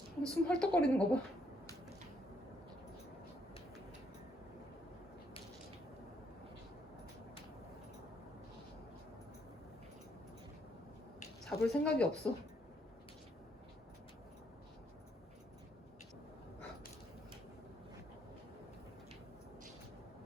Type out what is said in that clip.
숨 헐떡거리는 거 봐. 잡을 생각이 없어.